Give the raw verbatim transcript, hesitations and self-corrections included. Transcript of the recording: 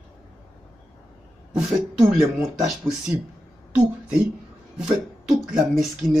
Vous faites tous les montages possibles. Tout, c'est-à-dire, vous faites toute la mesquinerie.